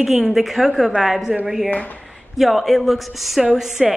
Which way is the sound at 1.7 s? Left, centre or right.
Left.